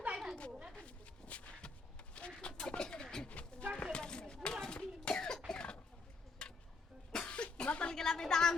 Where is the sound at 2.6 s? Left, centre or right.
Centre.